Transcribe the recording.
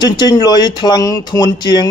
ជញ្ជីងលុយថ្លឹងធ្ងន់ជាង